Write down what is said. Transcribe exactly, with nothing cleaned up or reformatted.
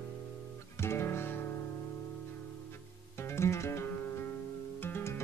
(no speech)